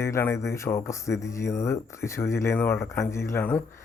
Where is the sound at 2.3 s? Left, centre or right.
Left.